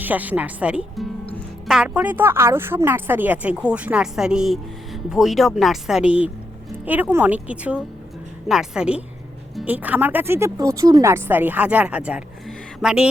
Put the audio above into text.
বিশ্বাস নার্সারি। তারপরে তো আরও সব নার্সারি আছে, ঘোষ নার্সারি, ভৈরব নার্সারি, এরকম অনেক কিছু নার্সারি। এই খামারগাছিতে প্রচুর নার্সারি, হাজার হাজার, মানে।